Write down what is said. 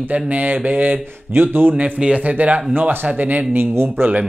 Internet, ver YouTube, Netflix, etcétera, no vas a tener ningún problema.